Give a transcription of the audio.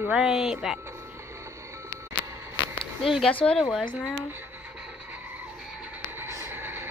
Right back. Did you guess what it was now?